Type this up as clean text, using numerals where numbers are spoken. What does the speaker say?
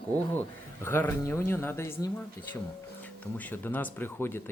Кого гарнюню треба і знімати. Чому? Тому що до нас приходять.